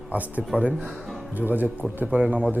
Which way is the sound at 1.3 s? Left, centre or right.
Right.